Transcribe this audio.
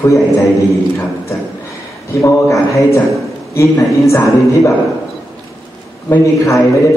ผู้ใหญ่ใจดีครับจาก ที่มอบโอกาสให้จากอินนะอินสารินที่แบบ ไม่มีใครไม่ได้